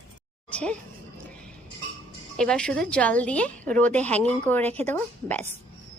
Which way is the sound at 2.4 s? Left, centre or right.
Centre.